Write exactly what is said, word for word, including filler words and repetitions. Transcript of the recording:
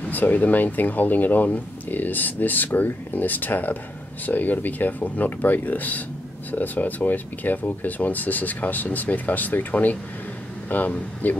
So the main thing holding it on is this screw and this tab. So you got to be careful not to break this. So that's why it's always be careful, because once this is casted in Smoothcast three twenty, um, it